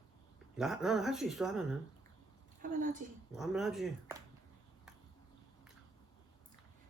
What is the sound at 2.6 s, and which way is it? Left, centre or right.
Speech, centre.